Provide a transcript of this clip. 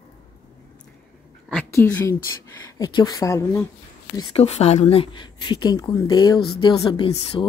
Aqui, gente, é que eu falo, né? Por isso que eu falo, né? Fiquem com Deus, Deus abençoe.